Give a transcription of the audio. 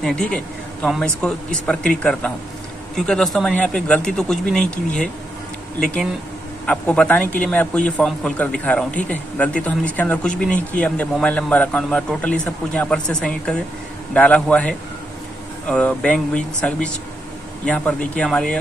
हैं, ठीक है। तो हम इसको इस पर क्लिक करता हूँ, क्योंकि दोस्तों मैंने यहाँ पे गलती तो कुछ भी नहीं की हुई है, लेकिन आपको बताने के लिए मैं आपको ये फॉर्म खोलकर दिखा रहा हूँ, ठीक है। गलती तो हमने इसके अंदर कुछ भी नहीं की है, हमने mobile number, account number, totally सब कुछ यहाँ पर से सही कर डाला हुआ है। बैंक भी सर्विस यहाँ पर देखिए हमारे।